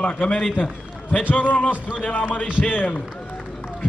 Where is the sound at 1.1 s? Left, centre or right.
Left.